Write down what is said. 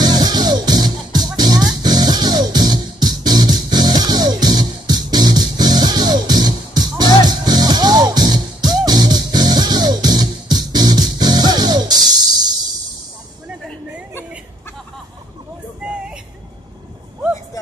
Bukas na? Sabi ko na, ganun na yun eh. Bukas na eh.